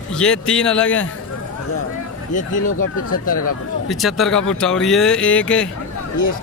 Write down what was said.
ये तीन अलग हैं। ये तीनों का 75 का। 75 का पुट्ठा। और ये एक है। ये।